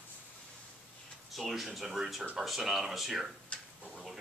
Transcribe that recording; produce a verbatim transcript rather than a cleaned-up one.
Solutions and roots are, are synonymous here, but we're looking